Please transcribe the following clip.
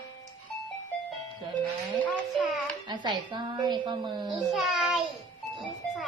สวยไหม ไม่ใช่ อาใส่สร้อยข้อมือ ไม่ใช่ไม่ใช่